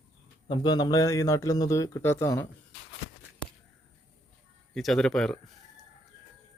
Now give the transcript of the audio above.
നമുക്ക് നമ്മളെ ഈ നാട്ടിലൊന്നും ഇത് കിട്ടാത്തതാണ് ഈ ചതുരപ്പയർ.